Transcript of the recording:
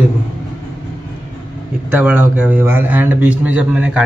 देखो इतना बड़ा हो गया ये बाल। एंड बीच में जब मैंने काटा।